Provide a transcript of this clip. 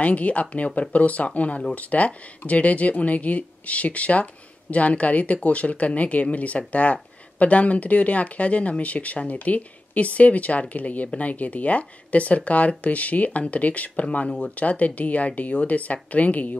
गी अपने उप्पर भरोसा होना लोड़चदा ऐ, जेह्ड़े जे उनेंगी शिक्षा, जानकारी ते कौशल कन्नै गै मिली सकदा ऐ। प्रधानमंत्री होरें आखेआ जे नमीं शिक्षा नीति इस्सै विचार गी लेइयै बनाई गेदी ऐ ते सरकार कृषि, अंतरिक्ष, परमाणु ऊर्जा ते DRDO दे सैक्टरें गी।